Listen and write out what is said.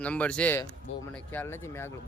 Number છે, બહુ મને ખ્યાલ નથી, મેં આગળ.